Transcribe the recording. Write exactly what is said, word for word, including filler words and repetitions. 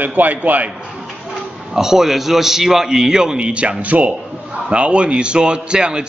怪怪，啊，或者是说希望引诱你讲错，然后问你说这样的。